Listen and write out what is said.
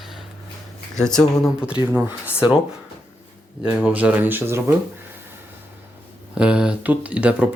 Для цього нам потрібно сироп. Я його вже раніше зробив. Тут йде.